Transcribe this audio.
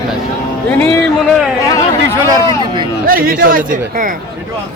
ইনি মনে হয় 120 হলে আর কি দিবে। 120 হলে দিবে। হ্যাঁ।